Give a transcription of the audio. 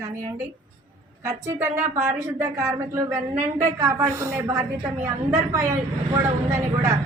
కానివ్వండి, ఖచ్చితంగా పారిశుద్ధ కార్మికులు వెన్నంటే కాపాడుకునే బాధ్యత మీ అందరిపై కూడా ఉందని కూడా.